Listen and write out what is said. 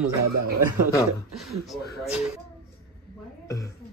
Almost had that one.